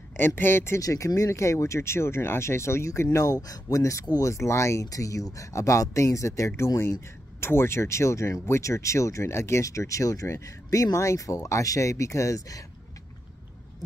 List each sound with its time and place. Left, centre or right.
0.4 s speech: left
0.7 s speech: left